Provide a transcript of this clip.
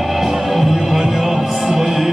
Не поняв своей.